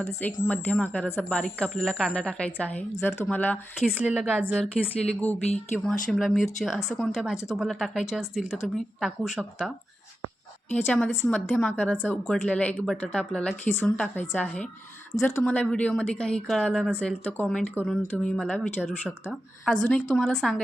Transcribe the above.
एक मध्यम आकाराचा बारीक कापलेला कांदा टाकायचा आहे. जर तुम्हाला खिसलेलं गाजर, खिसलेली गोबी किंवा शिमला मिरची असं कोणत्या भाज्या तुम्हाला टाकायच्या असतील तर तुम्ही टाकू शकता. ह्याच्यामध्येच मध्यम आकाराचा उकडलेला एक बटाटा आपल्याला खिसून टाकायचा आहे. जर तुम्हाला व्हिडिओमध्ये काही कळालं नसेल तर कॉमेंट करून तुम्ही मला विचारू शकता. अजून एक तुम्हाला सांगायचं.